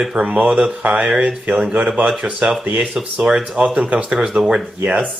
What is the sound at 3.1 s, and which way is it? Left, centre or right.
Speech, centre.